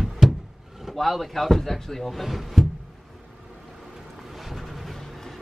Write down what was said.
While the couch is actually open.